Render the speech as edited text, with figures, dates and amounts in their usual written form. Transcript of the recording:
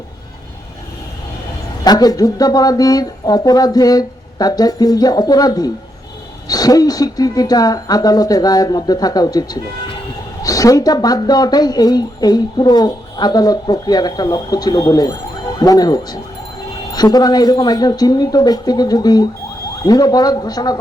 তাকে যুদ্ধাপরাধীর অপরাধে তিনি যে অপরাধী সেই স্বীকৃতিটা আদালতের রায়ের মধ্যে থাকা উচিত ছিল। সেইটা বাদ দেওয়াটাই এই পুরো আদালত প্রক্রিয়ার একটা লক্ষ্য ছিল বলে মনে হচ্ছে। সুতরাং এরকম একজন চিহ্নিত ব্যক্তিকে যদি নিরপরাধ ঘোষণা।